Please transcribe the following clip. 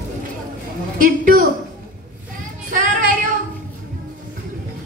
ഇട്ടു. സാർ വരൂ.